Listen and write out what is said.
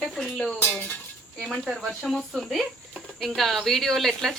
Full ఏమంటారు వర్షం వస్తుంది. ఇంకా వీడియోలు ఎట్లా.